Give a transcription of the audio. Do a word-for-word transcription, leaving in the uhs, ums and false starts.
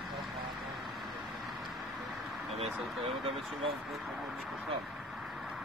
Evo, evo ga već u vam neko šalu.